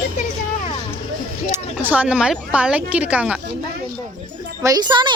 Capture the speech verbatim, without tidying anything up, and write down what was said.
So அந்த மாதிரி பழக்கிருக்காங்க வயசான.